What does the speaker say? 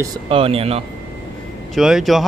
12年了，9月9号。